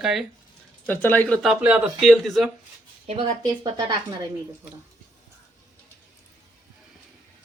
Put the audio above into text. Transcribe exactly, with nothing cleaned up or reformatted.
काय तर चला, इकडं तापलंय आता तेल तिचं. हे बघा, तेजपत्ता टाकणार आहे मी इथं थोडा.